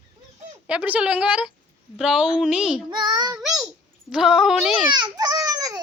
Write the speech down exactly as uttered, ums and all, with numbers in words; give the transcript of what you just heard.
எப்படி சொல்லுவாங்க? வேறு ப்ரௌனி, ப்ரௌனி.